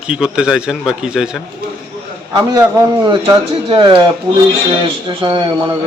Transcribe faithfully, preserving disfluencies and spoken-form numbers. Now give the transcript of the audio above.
কি করতে চাইছেন বা কি চাইছেন? আমি এখন চাচ্ছি যে পুলিশ স্টেশনে মনে।